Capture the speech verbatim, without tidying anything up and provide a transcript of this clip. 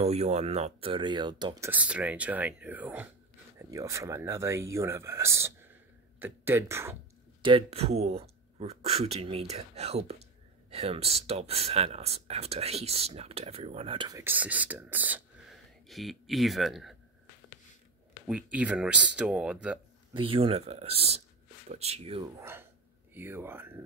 You are not the real Doctor Strange I knew, and you're from another universe. The Deadpool, Deadpool recruited me to help him stop Thanos after he snapped everyone out of existence. He even, we even restored the, the universe. But you, you are